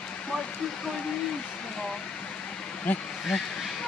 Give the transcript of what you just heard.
Ma è piccolissimo!